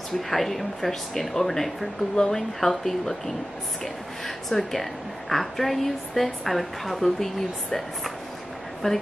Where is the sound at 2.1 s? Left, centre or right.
Centre.